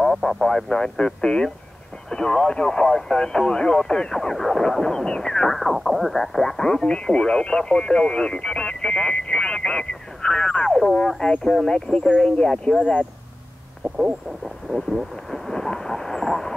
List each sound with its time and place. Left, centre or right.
0.0 s speech: centre
5.6 s speech: centre
14.4 s speech: centre
15.3 s speech: centre